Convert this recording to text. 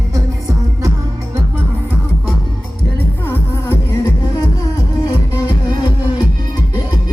เอิ้นสาดน้ำและมาหาฟังอย่าลืมมาเด้อ